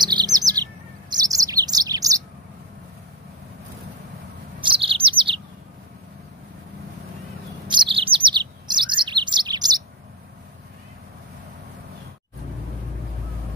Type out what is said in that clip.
(no speech)